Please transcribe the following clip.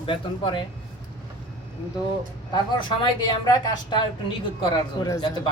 বেতন পরে, কিন্তু তারপর সময় দিয়ে আমরা কাজটা একটু নিখুঁত করার জন্য, যাতে।